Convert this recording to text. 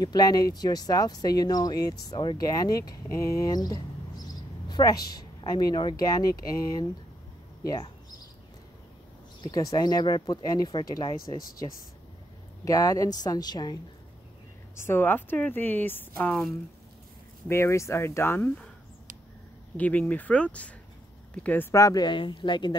You planted it yourself, so you know it's organic and fresh. I mean organic and yeah, because I never put any fertilizers, just God and sunshine. So after these berries are done giving me fruits, because probably I, like in the